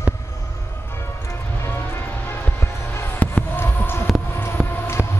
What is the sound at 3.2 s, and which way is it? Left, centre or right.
Basketball bounce, left.